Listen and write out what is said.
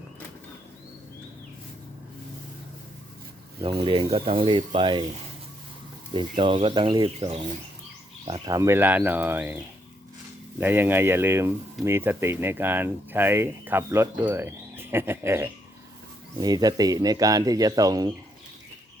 โรงเรียนก็ต้องรีบไป ปิ่นโตก็ต้องรีบส่ง ทำเวลาหน่อย และยังไงอย่าลืมมีสติในการใช้ขับรถด้วย มีสติในการที่จะส่ง